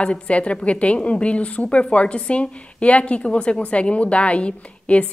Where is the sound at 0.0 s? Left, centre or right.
Left.